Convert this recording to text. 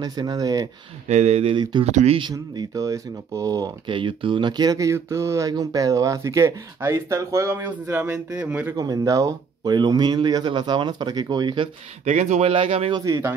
Escena de torturation y todo eso, y no puedo que YouTube, no quiero que YouTube haga un pedo, ¿va? Así que ahí está el juego, amigos, sinceramente, muy recomendado por el humilde, ya se las sábanas para que cobijas. Dejen su buen like, amigos, y también.